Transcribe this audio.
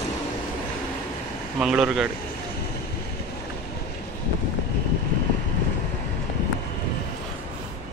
ಮಂಗಳೂರು ಗಾಡಿ.